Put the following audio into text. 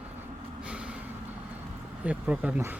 એક પ્રકારના.